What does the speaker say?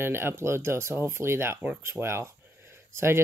upload those. So hopefully that works well. So I just